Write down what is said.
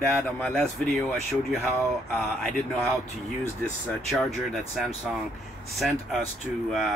That on my last video I showed you how I didn't know how to use this charger that Samsung sent us to